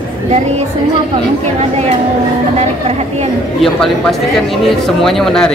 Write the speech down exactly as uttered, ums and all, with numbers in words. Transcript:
Dari semua, Pak, mungkin ada yang menarik perhatian. Yang paling pasti kan ini semuanya menarik.